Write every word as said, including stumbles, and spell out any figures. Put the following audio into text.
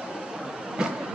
(no speech)